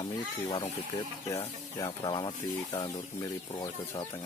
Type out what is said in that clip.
Kami di Warung Bibit ya, yang beralamat di Karanduwur Kemiri, Purworejo, Jawa Tengah.